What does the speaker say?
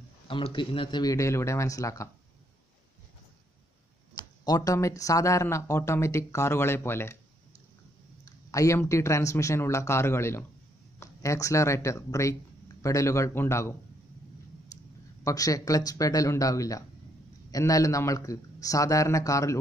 നമ്മൾക്ക് ഇന്നത്തെ വീഡിയോയിലൂടെ മനസ്സിലാക്കാം. സാധാരണ ഓട്ടോമാറ്റിക് കാറുകളെ പോലെ IMT ട്രാൻസ്മിഷനുള്ള കാറുകളിലും ആക്സിലറേറ്റർ, ബ്രേക്ക് പെഡലുകൾ ഉണ്ടാകും. പക്ഷേ ക്ലച്ച് പെഡൽ ഉണ്ടാവില്ല. എന്നാലും നമ്മൾക്ക് സാധാരണ കാറിൽ.